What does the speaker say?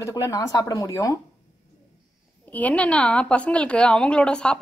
நான் சாப்பிட முடியும். என்னன்னா பசங்களுக்கு அவங்களோட சாப்பாடு.